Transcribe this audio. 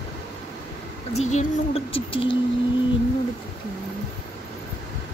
அது என்னோட சிட்டி, என்னோட சிட்டி.